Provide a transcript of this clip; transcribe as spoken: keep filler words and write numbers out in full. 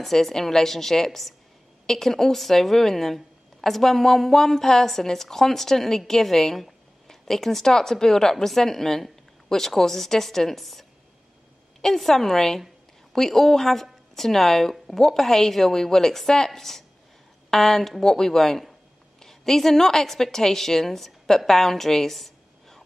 In relationships, it can also ruin them. As when one, one person is constantly giving, they can start to build up resentment, which causes distance. In summary, we all have to know what behaviour we will accept and what we won't. These are not expectations, but boundaries.